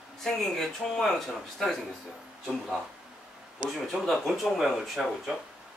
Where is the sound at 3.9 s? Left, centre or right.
Centre.